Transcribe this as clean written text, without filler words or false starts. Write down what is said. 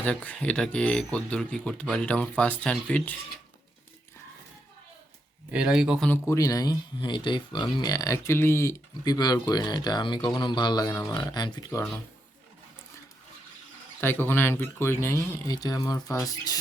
যাক, এটাকে কতদূর কী করতে পারি। এটা আমার first hand feed, এর আগে কখনো করি নাই। এটাই আমি অ্যাকচুয়ালি প্রিপেয়ার করি না, এটা আমি কখনো ভালো লাগে না আমার হ্যান্ড ফিড করানো, তাই কখনো হ্যান্ড ফিড করি নাই। এটা আমার ফার্স্ট।